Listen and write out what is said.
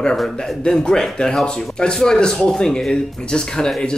Whatever, then great, that helps you. I just feel like this whole thing, it just